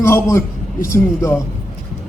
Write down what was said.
하고 있습니다.